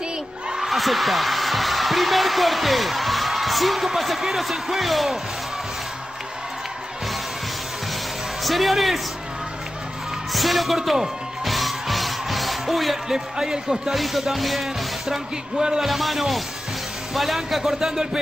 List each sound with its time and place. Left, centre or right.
0.7 s speech: centre
8.5 s speech: centre
10.3 s speech: centre
11.4 s music: centre
13.1 s a man's voice: right
13.9 s speech: centre
14.3 s music: centre
15.8 s speech: centre
17.7 s a man's voice: right